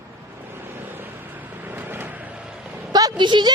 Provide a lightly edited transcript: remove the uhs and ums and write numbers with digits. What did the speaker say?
Kalk düşecek.